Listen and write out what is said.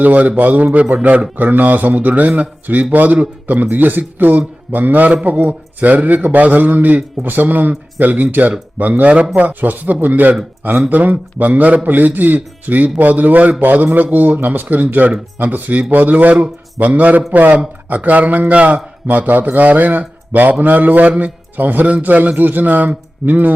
వారి పాదములపై పడ్డాడు. కరుణాసముద్రుడైన శ్రీపాదులు తమ దివ్యశక్తితో బంగారప్పకు శారీరక బాధల నుండి ఉపశమనం కలిగించారు. బంగారప్ప స్వస్థత పొందాడు. అనంతరం బంగారప్ప లేచి శ్రీపాదుల వారి పాదములకు నమస్కరించాడు. అంత శ్రీపాదుల వారు, బంగారప్ప, అకారణంగా మా తాతగారైన బాపనార్ల వారిని సంహరించాలని చూసిన నిన్ను